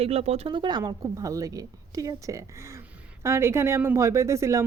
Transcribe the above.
এগুলো পছন্দ করে, আমার খুব ভালো লাগে, ঠিক আছে। আর এখানে আমি ভয় পাইতেছিলাম।